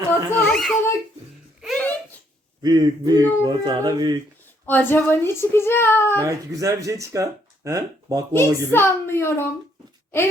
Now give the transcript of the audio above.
Batuhan sana Büyük büyük. Batuhan'a büyük. Acaba ne çıkacak? Belki güzel bir şey çıkar. He? Baklava Hiç gibi. sanmıyorum.